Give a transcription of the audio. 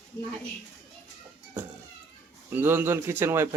नाही. दोन दोन किचन वायफाय.